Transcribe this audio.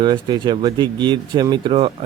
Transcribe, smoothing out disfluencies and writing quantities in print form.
વ્યવસ્થિત છે, બધી ગીર છે મિત્રો.